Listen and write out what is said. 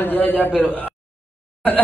Ya, pero.